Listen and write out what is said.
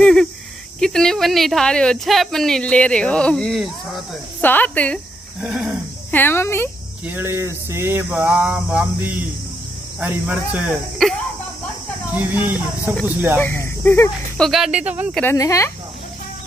कितनी पन्नी ठा रहे हो? 6 पन्नी ले रहे हो? 7 है। 7 है मम्मी? केले, सेब, आम, आंबी, हरी मिर्च, कीवी सब कुछ ले आया हूँ। वो गाड़ी तो बंद कराने हैं।